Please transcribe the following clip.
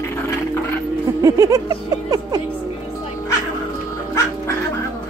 She just makes goose like.